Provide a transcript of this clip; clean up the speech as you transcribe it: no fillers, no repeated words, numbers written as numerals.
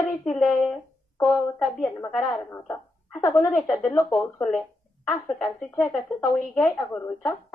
Ile ko tabia nemakararan noto. Hasa konerekyo the locals kole Africans icheket kowigei ak koroito.